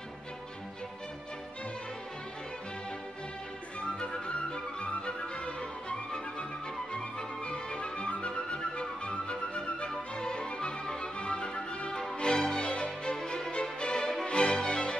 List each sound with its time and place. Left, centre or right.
3.8 s music: left